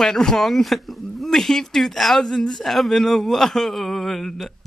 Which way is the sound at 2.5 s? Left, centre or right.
Centre.